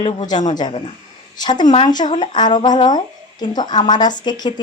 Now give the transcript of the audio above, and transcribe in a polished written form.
বোঝানো যাবে না। সাথে মাংস হলে আরও ভালো হয়, কিন্তু আমার আজকে খেতে।